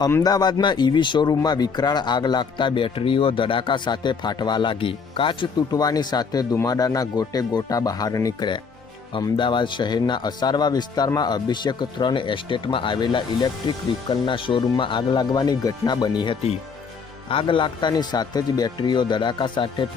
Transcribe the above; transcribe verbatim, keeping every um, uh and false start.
અમદાવાદમાં ઈવી શોરૂમમાં વિકરાળ આગ લાગતા બેટરીઓ ધડાકા સાથે ફાટવા લાગી. કાચ તૂટવાની સાથે ધુમાડાના ગોટે ગોટા બહાર નીકળ્યા. અમદાવાદ શહેરના અસારવા વિસ્તારમાં અભિષેક ત્રણ એસ્ટેટમાં આવેલા ઇલેક્ટ્રિક વ્હીકલના શોરૂમમાં આગ લાગવાની ઘટના બની હતી. આગ લાગતાની સાથે જ બેટરીઓ ધડાકા સાથે.